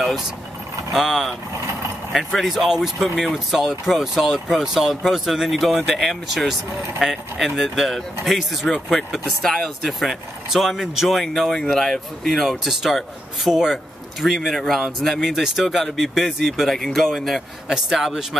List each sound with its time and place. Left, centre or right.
0.0 s speech: centre
1.5 s vehicle: right
2.1 s speech: centre
9.3 s speech: centre